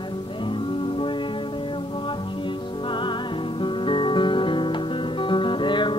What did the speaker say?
Them wear their watches fine. Their